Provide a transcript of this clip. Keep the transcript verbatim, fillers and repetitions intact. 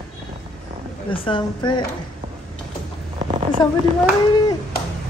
Udah sampai. Udah sampai di mana ini?